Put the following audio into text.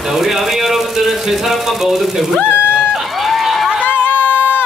자, 우리 아미 여러분들은 제 사랑만 먹어도 배부르잖아요. 맞아요.